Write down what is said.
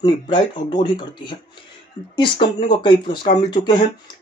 Bright outdoor ही करती है। इस कंपनी को कई पुरस्कार मिल चुके हैं।